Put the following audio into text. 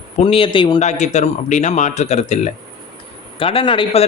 புண்ணியத்தை உண்டாக்கி தரும் அப்படின்னா மாற்று கருத்து இல்லை. கடன் அடைப்பதற்கு.